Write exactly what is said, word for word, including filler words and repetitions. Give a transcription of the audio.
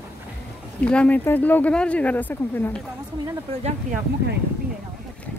Y la meta es lograr llegar hasta Comfenalco. Estamos caminando, pero ya, ya como que no hay.